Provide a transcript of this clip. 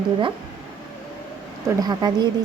বন্ধুরা। তো ঢাকা দিয়ে।